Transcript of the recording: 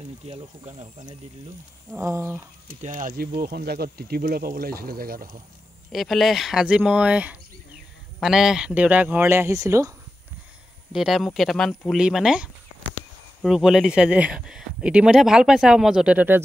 নিতিয়ালো, শুকানে শুকানে দি দিলোঁ। এতিয়া আজি বৰষুণ জাকত তিতিবলৈ পাব লাগিছিলে জেগাডোখৰ। এইফালে আজি মই মানে দেউতাৰ ঘৰলৈ আহিছিলোঁ। দেউতাই মোক কেইটামান পুলি মানে ৰুবলৈ দিছে যে ইতিমধ্যে ভাল পাইছে আৰু মই য'তে ত'তে।